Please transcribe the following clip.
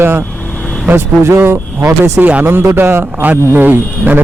বাস পুজো হবে সেই আনন্দটা আর নেই, মানে।